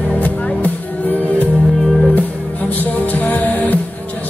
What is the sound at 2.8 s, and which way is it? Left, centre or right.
Music, left.